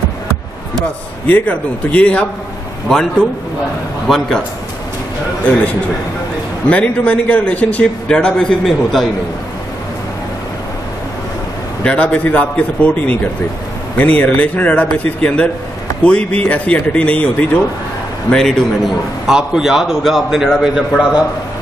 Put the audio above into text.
बस ये कर दूं तो ये है अब 1 to 1 का relationship. Many to many का रिलेशनशिप डेटाबेसेस में होता ही नहीं, डेटाबेसेस आपके सपोर्ट ही नहीं करते। यानी रिलेशनल डेटाबेसेस के अंदर कोई भी ऐसी एंटिटी नहीं होती जो many to many हो। आपको याद होगा आपने डेटाबेस जब पढ़ा था।